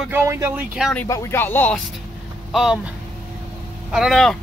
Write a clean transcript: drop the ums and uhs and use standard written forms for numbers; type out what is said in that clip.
We're going to Lee County, but we got lost. I don't know.